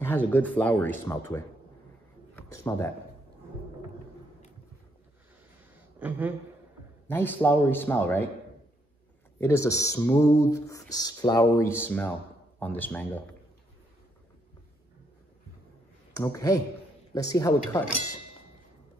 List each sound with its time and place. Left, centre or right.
0.0 s speech: centre
5.9 s a woman's voice: centre
7.1 s speech: centre
9.4 s speech: centre
16.1 s speech: centre